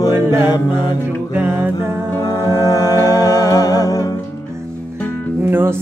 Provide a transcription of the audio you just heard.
En la madrugada. No.